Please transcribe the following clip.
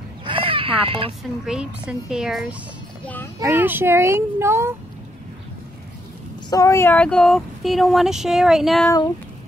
Apples and grapes and pears. Yeah. Are you sharing? No? Sorry, Argo. They don't want to share right now.